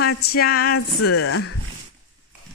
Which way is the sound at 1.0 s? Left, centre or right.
Left.